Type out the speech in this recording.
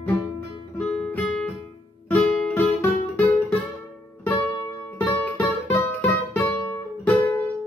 (no speech)